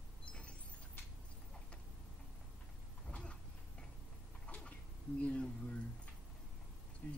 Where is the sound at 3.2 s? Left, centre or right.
Centre.